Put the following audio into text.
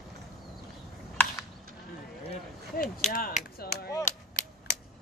Good job. Sorry.